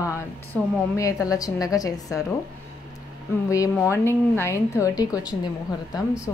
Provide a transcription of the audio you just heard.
So మా mummy అయితే అలా చిన్నగా చేస్తారు. మార్నింగ్ 9:30కి వచ్చింది ముహూర్తం. సో.